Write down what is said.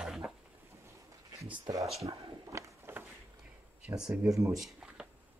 Ладно, не страшно. Сейчас я вернусь.